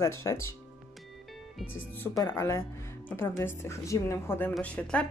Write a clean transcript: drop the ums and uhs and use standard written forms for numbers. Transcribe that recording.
Zetrzeć. Więc jest super, ale naprawdę jest zimnym chłodem rozświetlacz.